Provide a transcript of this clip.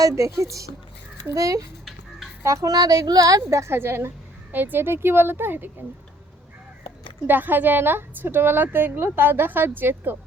দেখেছি, কিন্তু এখন আর এগুলো আর দেখা যায় না। এই যে এটা কি বলতো, হ্যারিকেন দেখা যায় না। ছোটোবেলাতে এগুলো তাও দেখা যেত।